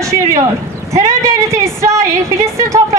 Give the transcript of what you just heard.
Yürüyor. Terör devleti İsrail, Filistin topraklarına